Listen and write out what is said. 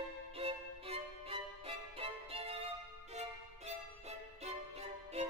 (no speech)